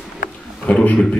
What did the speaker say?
Хорошую.